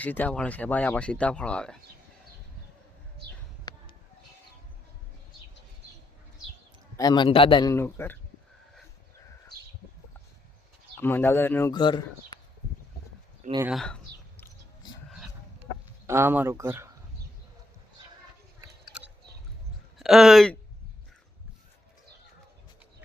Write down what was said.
સીતાફળ છે ભાઈ, આમાં સીતાફળ આવે. એમાં દાદાનું ઘર, આમાં દાદાનું ઘર ને આ અમારું ઘર.